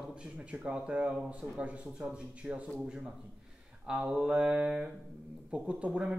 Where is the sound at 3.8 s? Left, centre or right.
Centre.